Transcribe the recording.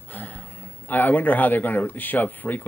I wonder how they're going to shove frequency.